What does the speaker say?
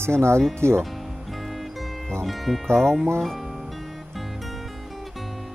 Cenário aqui, ó. Vamos com calma.